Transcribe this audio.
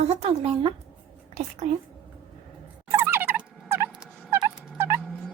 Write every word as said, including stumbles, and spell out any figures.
사탕 구매했나? 그랬을걸요?